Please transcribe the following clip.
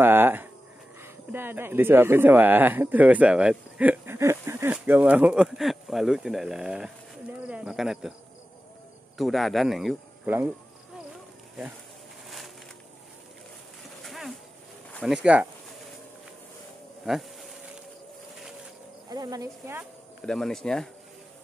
Udah ada. Disuapin sama tuh sahabat. Gak mau, malu cenah lah. Udah ada. Makan atuh. Tuh udah ada, Neng, yuk pulang yuk. Ayo. Ya. Manis gak? Hah? Ada manisnya. Ada manisnya?